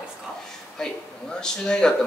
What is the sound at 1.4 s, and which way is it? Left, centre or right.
Speech, centre.